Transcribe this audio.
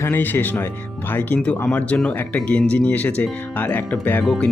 এখানেই শেষ নয়, ভাই কিন্তু আমার জন্য একটা গেঞ্জি নিয়ে এসেছে আর একটা ব্যাগও।